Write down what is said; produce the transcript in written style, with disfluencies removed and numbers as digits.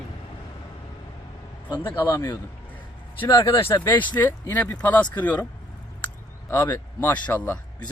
Fındık alamıyordun. Şimdi arkadaşlar beşli yine bir palaz kırıyorum. Abi maşallah. Güzel.